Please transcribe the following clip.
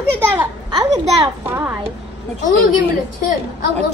I give that a 5. I'm gonna give it a 10. I love.